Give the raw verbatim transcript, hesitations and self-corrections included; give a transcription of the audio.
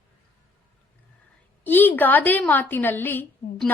ಈ ಗಾದೆ ಮಾತಿನಲ್ಲಿ.